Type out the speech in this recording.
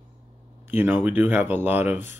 You know, we do have a lot of